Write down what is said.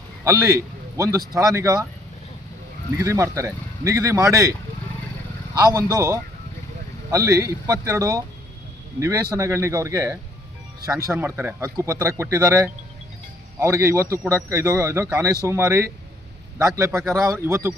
ಅಲ್ಲಿ ಒಂದು ಸ್ಥಳ ನಿಗದಿ ಮಾಡ್ತಾರೆ. ನಿಗದಿ ಮಾಡಿ ಆ ಒಂದು ಅಲ್ಲಿ 22 ನಿವೇಶನಗಳನ್ನೀಗ ಅವ್ರಿಗೆ ಶಾಂಕ್ಷನ್ ಮಾಡ್ತಾರೆ. ಹಕ್ಕುಪತ್ರ ಕೊಟ್ಟಿದ್ದಾರೆ ಅವ್ರಿಗೆ. ಇವತ್ತು ಕೂಡ ಇದು ಕಾನೇ ಸುಮಾರಿ ದಾಖಲೆ ಪ್ರಕಾರ ಇವತ್ತು.